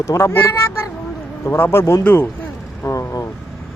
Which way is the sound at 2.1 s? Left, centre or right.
Left.